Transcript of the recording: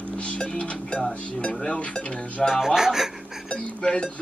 Świnka się rozprężała i będzie.